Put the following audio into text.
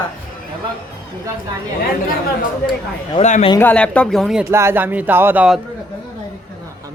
एवढा महंगा लॅपटॉप घेऊन घेतला आज आम्ही तावा तावात.